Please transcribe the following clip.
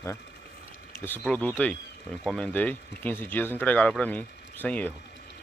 Né? Esse produto aí, eu encomendei, em 15 dias entregaram para mim, sem erro.